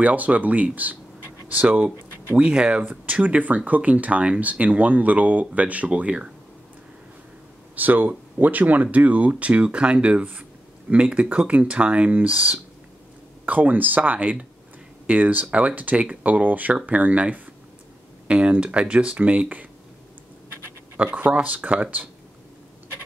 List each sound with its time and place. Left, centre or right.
0.0 s speech: right
2.3 s speech: centre
2.8 s speech: right
7.7 s speech: right
21.0 s speech: right